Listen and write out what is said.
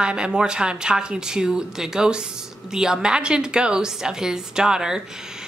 And more time talking to the ghost, the imagined ghost of his daughter.